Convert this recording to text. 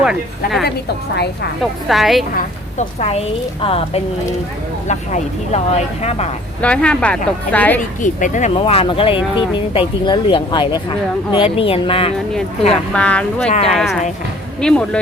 วน แล้วก็จะมีตกไซส์ค่ะ ตกไซส์ นะคะตกไซส์เป็นราคาอยู่ที่105 บาท 105 บาทตกไซส์ อันนี้พอดีกรีดไปตั้งแต่เมื่อวานมันก็เลยซีดนิดนึงแต่จริงๆแล้วเหลืองอ่อยเลยค่ะ เหลืองอ่อย เนื้อเนียนมาก เนื้อเนียนเปลือกบางด้วยจ้า ใช่ค่ะ นี่หมดเลย